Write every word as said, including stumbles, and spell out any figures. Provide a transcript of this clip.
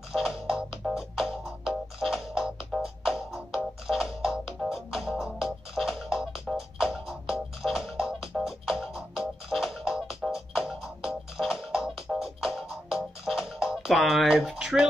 Five trillion.